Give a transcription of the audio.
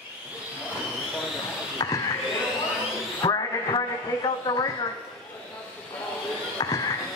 Brandon trying to take out the ringer.